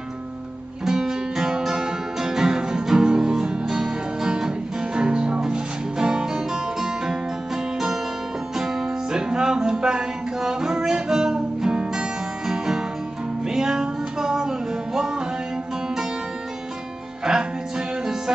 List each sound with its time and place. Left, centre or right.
0.8 s music: centre
17.2 s music: centre